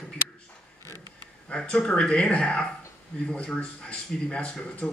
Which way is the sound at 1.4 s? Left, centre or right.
Left.